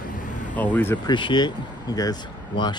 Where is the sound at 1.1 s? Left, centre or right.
Centre.